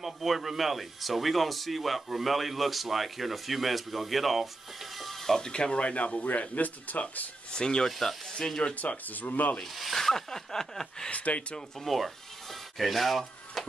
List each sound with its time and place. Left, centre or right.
0.0 s speech: centre
4.9 s music: centre
5.4 s speech: left
5.8 s speech: left
6.5 s speech: left
7.5 s speech: left
8.7 s speech: left
9.9 s speech: centre
11.1 s speech: left
11.8 s rub: centre